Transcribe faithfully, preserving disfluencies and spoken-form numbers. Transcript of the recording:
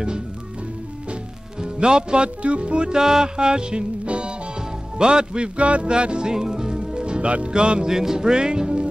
No pot to put our hash in, but we've got that thing that comes in spring.